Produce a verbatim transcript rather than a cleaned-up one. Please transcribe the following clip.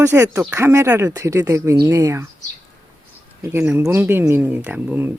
곳에 또 카메라를 들이대고 있네요. 여기는 문빔입니다. 문빔.